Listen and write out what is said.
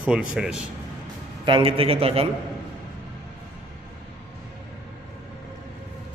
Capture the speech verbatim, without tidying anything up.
Full fresh. টাঙ্গির দিকে তাকান।